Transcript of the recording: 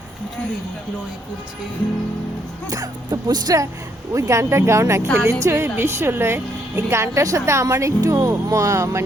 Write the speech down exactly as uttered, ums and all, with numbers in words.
পুতুলের অভিনয় করছে। তো পুষ্টা, ওই গানটা গাও না, খেলেছো এই বিশ্বলয়ে, এই গানটার সাথে আমার একটু মানে।